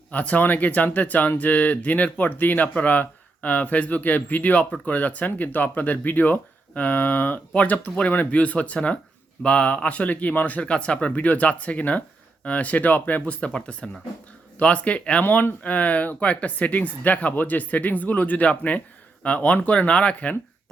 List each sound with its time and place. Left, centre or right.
0.1 s speech: left
7.5 s a man's voice: left
13.4 s a man's voice: left
15.2 s a man's voice: left